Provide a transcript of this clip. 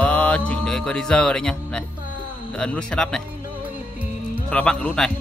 Chỉnh được equalizer đây nhá. Này, ấn nút setup này, sau đó vặn cái nút này.